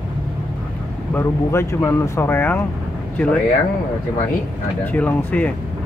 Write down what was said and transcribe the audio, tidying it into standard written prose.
Baru buka cuman Soreang, Soreang, Cimahi ada. Cileungsi.